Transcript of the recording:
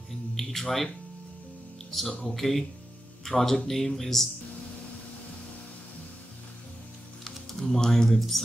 In D drive. So okay, project name is my website.